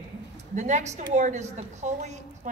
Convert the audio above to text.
The next award is the Cully.